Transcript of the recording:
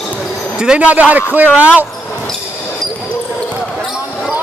Do they not know how to clear out?